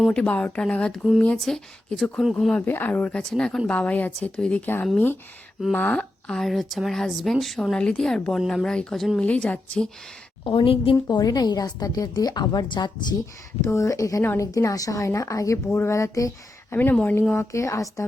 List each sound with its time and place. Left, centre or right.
0.1 s a woman's voice: centre
2.6 s a woman's voice: left; by 9.2 s centre
9.2 s speech: centre
10.4 s a woman's voice: left
11.1 s a woman's voice: left
13.7 s a woman's voice: left
16.9 s speech: centre
17.3 s speech: left